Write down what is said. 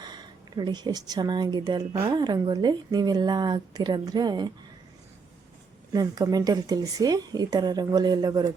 ನೋಡಿ, ಎಷ್ಟು ಚೆನ್ನಾಗಿದೆ ಅಲ್ವಾ ರಂಗೋಲಿ? ನೀವೆಲ್ಲ ಹಾಕ್ತೀರಂದರೆ ನನ್ನ ಕಮೆಂಟಲ್ಲಿ ತಿಳಿಸಿ, ಈ ಥರ ರಂಗೋಲಿ ಎಲ್ಲ ಬರುತ್ತೆ.